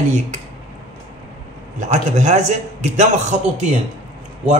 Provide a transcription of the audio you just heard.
ليك. العتبة هذا قدامك خطوتين.